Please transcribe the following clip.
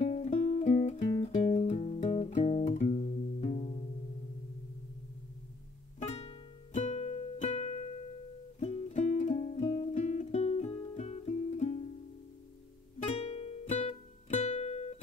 (no speech)